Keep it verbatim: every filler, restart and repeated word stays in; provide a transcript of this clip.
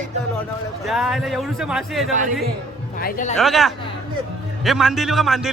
यायला एवढूशे मासे याच्यामध्ये. हे बघा, हे मांदेली बघा, मांदेली.